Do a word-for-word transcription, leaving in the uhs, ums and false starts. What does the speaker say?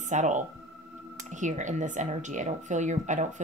Settle here in this energy. I don't feel you're, I don't feel